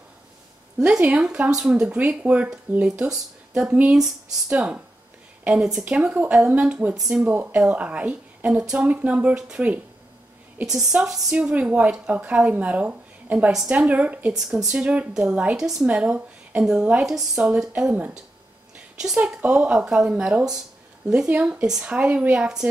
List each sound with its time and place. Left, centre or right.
0.7 s a woman's voice: centre
7.0 s a woman's voice: centre
7.2 s a woman's voice: centre
14.4 s a woman's voice: centre
14.7 s a woman's voice: centre